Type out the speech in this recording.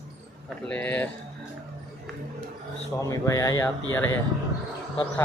એટલે સ્વામીભાઈ આયા અત્યારે કથા.